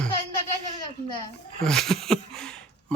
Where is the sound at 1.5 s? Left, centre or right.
Centre.